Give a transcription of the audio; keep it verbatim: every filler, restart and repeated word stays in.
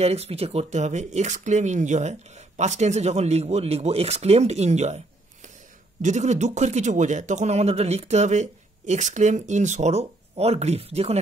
Direct স্পিচে করতে হবে exclaim in joy. Past টেন্সে যখন লিখবো, লিখবো exclaimed in joy. যদি কোনো দুঃখের কিছু বোঝায়, তখন আমাদের ওটা লিখতে হবে exclaim in sorrow or grief, যে কোনো।